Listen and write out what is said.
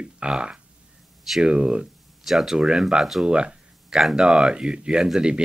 啊，就叫主人把猪啊赶到园子里边。